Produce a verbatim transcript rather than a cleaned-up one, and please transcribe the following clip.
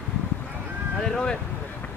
Dale, Robert.